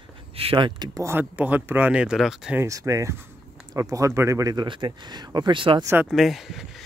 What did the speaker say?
शायद कि बहुत बहुत पुराने दरख्त हैं इसमें और बहुत बड़े बड़े दरख्त हैं। और फिर साथ साथ में।